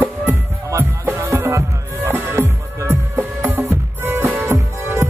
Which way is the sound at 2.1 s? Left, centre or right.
Right.